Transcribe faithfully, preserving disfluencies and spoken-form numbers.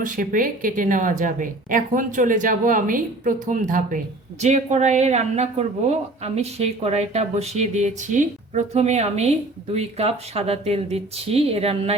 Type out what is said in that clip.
শেপে কেটে নেওয়া যাবে। এখন চলে যাব আমি প্রথম ধাপে। যে কড়াইয়ে রান্না করব আমি সেই কড়াইটা বসিয়ে দিয়েছি। প্রথমে আমি দুই কাপ সাদা তেল দিচ্ছি। এ রান্নায়।